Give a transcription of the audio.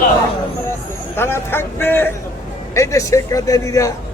তারা থাকবে এই দেশে কাদিয়ানীরা।